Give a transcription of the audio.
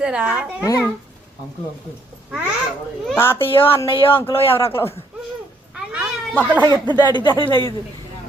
తాతయ్యో అన్నయ్యో అంకులో ఎవరొకరు మొక్క లాగెత్తుంది daddy, daddy లాగింది.